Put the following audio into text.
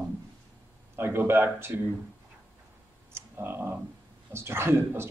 I go back to a story.